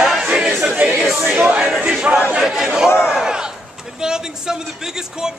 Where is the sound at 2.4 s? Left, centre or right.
Centre.